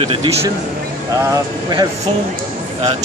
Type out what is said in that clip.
Edition. We have full.